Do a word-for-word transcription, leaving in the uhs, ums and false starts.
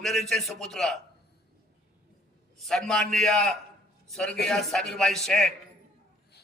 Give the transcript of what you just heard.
शिवनेरीचे सुपुत्र सन्माननीय स्वर्गीय साबीरभाई शेख.